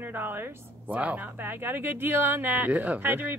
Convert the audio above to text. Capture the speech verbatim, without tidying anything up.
hundred dollars. Wow. So not bad. Got a good deal on that. Yeah. Had to